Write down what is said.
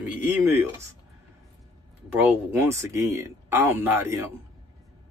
Me emails. Bro, once again, I'm not him.